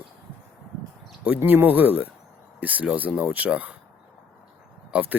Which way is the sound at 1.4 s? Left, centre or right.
Right.